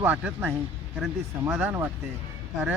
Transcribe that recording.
वाटत नाही, कारण ती समाधान वाटते. कारण.